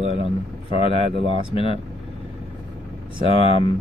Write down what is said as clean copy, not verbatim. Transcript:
On Friday at the last minute. So.